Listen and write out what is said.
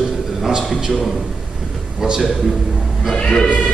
A nice picture on the WhatsApp group about growth.